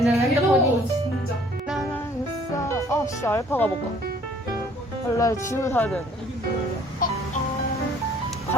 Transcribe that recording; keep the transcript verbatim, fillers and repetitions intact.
핸드폰이 진짜. 아씨, 알파 가볼까? 원래 지우 사야 되는데.